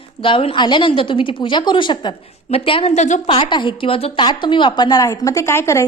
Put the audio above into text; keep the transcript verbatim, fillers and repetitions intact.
गावून आल्यानंतर तुम्ही ती पूजा करू शकतात. मग त्यानंतर जो पाट आहे किंवा जो ताट तुम्ही वापरणार आहेत, मग ते काय करायचं?